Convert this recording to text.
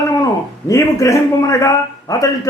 నీవు గ్రహింపమనగా అతడి.